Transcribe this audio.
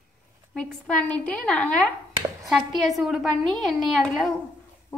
Mix பண்ணிவிட்டு நாங்கள் சட்டியை சூடு பண்ணி எண்ணெய் அதில்.